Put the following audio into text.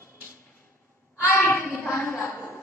આ રીતે વિધાનો લાગુ.